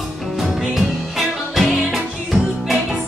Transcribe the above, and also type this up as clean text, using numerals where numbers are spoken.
Made Carolyn a cute baby.